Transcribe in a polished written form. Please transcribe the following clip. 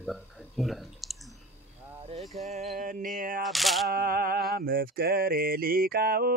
ይባርካቸው እላለሁ። ባርከኒ አባ መፍቀሬ ሊቃውንት።